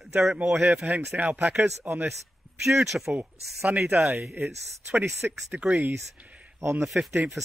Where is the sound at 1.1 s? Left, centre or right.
Right; by 3.9 s centre.